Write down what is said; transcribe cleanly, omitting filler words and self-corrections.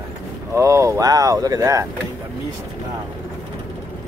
Oh, wow, look at that. We're in the mist now.